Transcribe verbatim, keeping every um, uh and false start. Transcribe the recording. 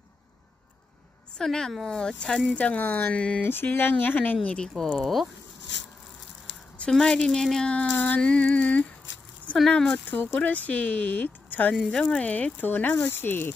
소나무 전정은 신랑이 하는 일이고, 주말이면은 소나무 두 그루씩 전정을 두 나무씩.